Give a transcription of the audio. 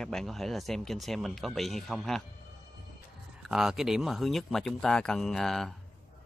Các bạn có thể là xem trên xe mình có bị hay không ha. Cái điểm mà thứ nhất mà chúng ta cần.